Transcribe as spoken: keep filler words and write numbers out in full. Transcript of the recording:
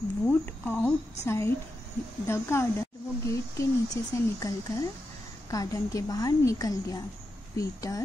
Wood outside the garden. वो gate के नीचे से निकलकर गार्डन के बाहर निकल गया। पीटर।